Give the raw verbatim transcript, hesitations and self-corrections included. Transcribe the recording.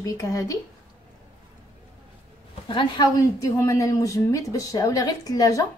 الشبيكه هذه غنحاول نديهم أنا المجمد باش اولا غير الثلاجة.